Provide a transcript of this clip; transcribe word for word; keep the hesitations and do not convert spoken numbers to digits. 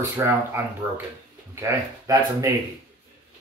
First round unbroken. Okay, that's a maybe.